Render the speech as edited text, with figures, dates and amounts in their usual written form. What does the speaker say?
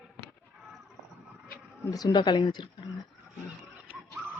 இந்த சுண்டக்காலையும் வச்சுருப்பாருங்க.